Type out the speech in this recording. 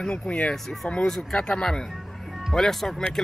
Não conhece, o famoso catamarã. Olha só como é que ele